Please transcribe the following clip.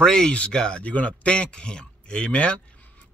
Praise God. You're going to thank Him. Amen.